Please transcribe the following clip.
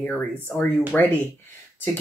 Aries. Are you ready to